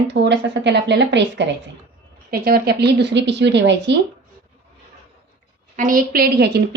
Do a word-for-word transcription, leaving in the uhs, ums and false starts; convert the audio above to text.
थोडंसं असं त्याला आपल्याला प्रेस करायचं आहे. त्याच्यावरती आपली ही दुसरी पिशवी ठेवायची आणि एक प्लेट घ्यायची.